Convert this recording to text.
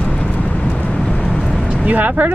You have heard